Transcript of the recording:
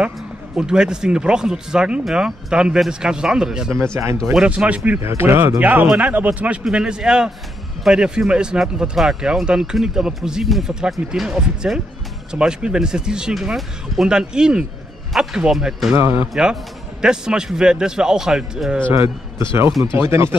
Und du hättest ihn gebrochen sozusagen, ja, dann wäre das ganz was anderes. Ja, dann wäre es ja eindeutig. Oder zum Beispiel, ja, klar, oder, ja, aber nein, aber zum Beispiel, wenn es er bei der Firma ist und hat einen Vertrag, ja, und dann kündigt aber ProSieben den Vertrag mit denen offiziell, zum Beispiel, wenn es jetzt diese Schiene gemacht und dann ihn abgeworben hätte, ja, das zum Beispiel wäre, das wäre auch halt. Das wäre auch natürlich. Oder nicht,